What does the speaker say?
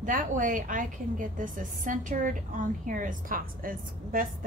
That way I can get this as centered on here as best.